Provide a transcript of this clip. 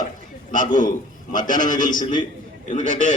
నాకు మధ్యాహ్నమే తెలిసింది. ఎందుకంటే.